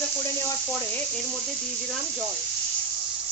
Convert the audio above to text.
করে নেওয়ার পরে এর মধ্যে দিয়ে দিলাম জল।